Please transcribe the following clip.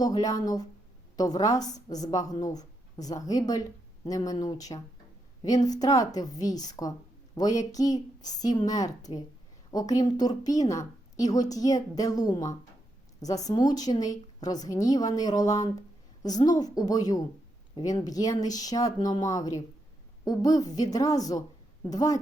Глянув, то враз збагнув: загибель неминуча. Він втратив військо, вояки всі мертві, окрім Турпіна і Готьє де Лума. Засмучений, розгніваний Роланд знов у бою. Він б'є нещадно маврів, убив відразу два.